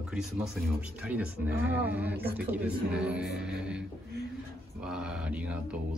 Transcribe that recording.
クリスマスにもぴったりですね。素敵ですね。わあ、ありがとう。